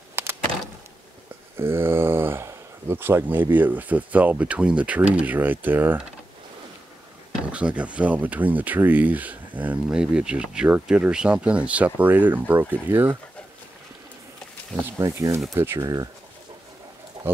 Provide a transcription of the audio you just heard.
Looks like maybe if it fell between the trees right there. Looks like it fell between the trees, and maybe it just jerked it or something and separated and broke it here. Let's make you in the picture here.